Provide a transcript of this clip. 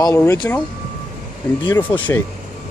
All original, in beautiful shape.